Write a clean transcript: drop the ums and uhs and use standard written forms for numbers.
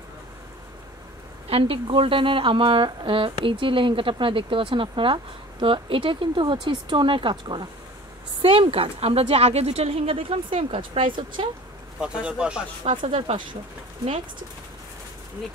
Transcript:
Antique গোল্ডেনের আমার এই যে লেহেঙ্গাটা আপনারা দেখতে পাচ্ছেন আপনারা, তো এটা কিন্তু হচ্ছে স্টোনের কাজ করা, সেম কাজ। আমরা যে আগে দুইটা লেহেঙ্গা দেখলাম সেম কাজ। প্রাইস হচ্ছে 5500। 5500। নেক্সট।